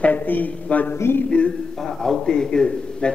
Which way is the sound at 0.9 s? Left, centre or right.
Left.